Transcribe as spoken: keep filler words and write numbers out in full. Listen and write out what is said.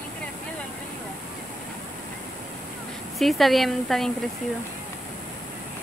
Bien crecido el río. Sí, está bien, está bien crecido.